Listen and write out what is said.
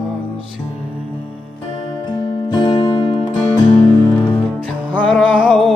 만세.